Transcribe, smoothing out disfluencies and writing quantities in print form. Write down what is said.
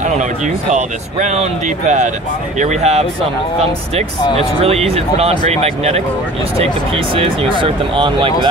I don't know what you can call this, round D-pad. Here we have some thumbsticks. It's really easy to put on, very magnetic. You just take the pieces and you insert them on like that.